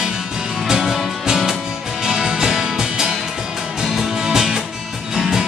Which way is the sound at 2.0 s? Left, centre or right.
Centre.